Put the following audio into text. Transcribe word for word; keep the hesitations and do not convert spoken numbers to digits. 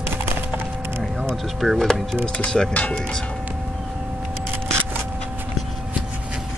All right, y'all just bear with me just a second, please.